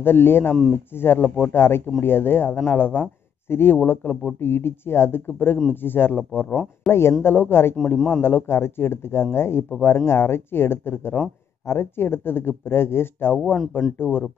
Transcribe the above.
முதல்லையே நம்ம மிக்சி ஜாரில் போட்டு அரைக்க முடியாது. அதனால தான் சிறிய உலக்கில் போட்டு இடித்து அதுக்கு பிறகு மிக்சி ஜாரில் போடுறோம். நல்லா எந்த அளவுக்கு அரைக்க முடியுமோ அந்த அளவுக்கு அரைச்சி எடுத்துக்காங்க. இப்போ பாருங்கள், அரைச்சி எடுத்துருக்கிறோம். அரைச்சி எடுத்ததுக்கு பிறகு ஸ்டவ் ஆன் பண்ணிட்டு ஒரு